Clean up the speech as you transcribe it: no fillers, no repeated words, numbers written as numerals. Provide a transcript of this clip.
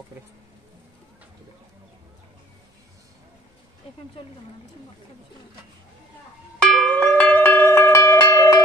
FM choli tongmani bisingo.